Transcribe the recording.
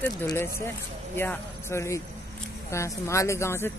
धुले से या सॉरी कहाँ से मालेगांव से।